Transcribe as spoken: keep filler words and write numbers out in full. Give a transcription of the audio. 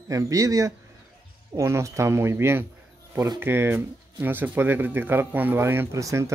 envidia o no está muy bien, porque no se puede criticar cuando alguien presenta.